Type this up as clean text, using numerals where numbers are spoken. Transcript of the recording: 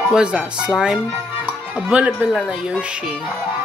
What is that? Slime? A bullet bill and a Yoshi.